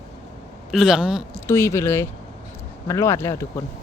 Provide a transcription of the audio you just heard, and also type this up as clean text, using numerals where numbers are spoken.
เหลืองตุ้ยไปเลย มันรอดแล้วทุกคน